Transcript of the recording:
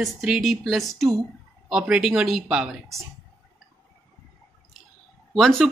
3d plus 2 operating on e power x. Once you